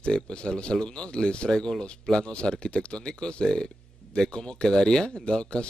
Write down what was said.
Pues a los alumnos les traigo los planos arquitectónicos de cómo quedaría en dado caso.